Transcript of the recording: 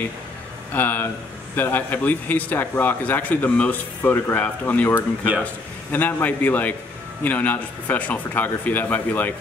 That I believe Haystack Rock is actually the most photographed on the Oregon coast. Yeah. And that might be like, you know, not just professional photography, that might be like